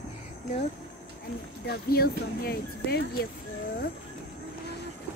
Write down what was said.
Look, and the view from here, it's very beautiful.